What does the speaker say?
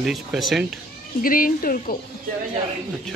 Patient green Turco. अच्छा।